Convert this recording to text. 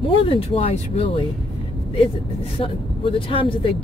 More than twice, really. Were the times that they